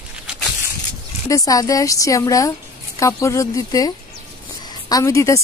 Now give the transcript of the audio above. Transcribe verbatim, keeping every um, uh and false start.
ছাদে আসছি আমরা কাপড় রোদ দিতে। আমি দিতেছি।